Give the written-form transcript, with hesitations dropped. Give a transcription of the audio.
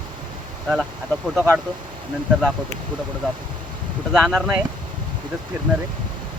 चला, आता फोटो काढतो, नंतर दाखवतो कुठं कुठं जातो. कुठं जाणार नाही, तिथंच फिरणार आहे.